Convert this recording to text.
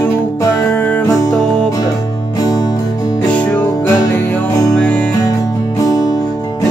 पर्वतों पर, यीशु गलियों में।